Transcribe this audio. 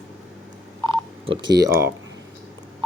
กดคีย์ออก